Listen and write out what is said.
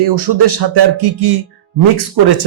এই ওষুধের সাথে আর কি কি মিক্স করেছে।